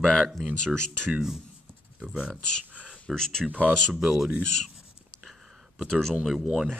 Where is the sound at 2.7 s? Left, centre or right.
Right.